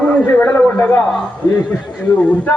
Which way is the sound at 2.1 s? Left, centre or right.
Centre.